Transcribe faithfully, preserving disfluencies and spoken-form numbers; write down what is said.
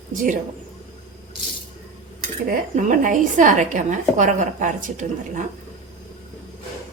ஜீரகம். இதை ரொம்ப நைஸாக அரைக்காமல் கொர கொரப்பாக அரைச்சிட்டு வந்துடலாம்.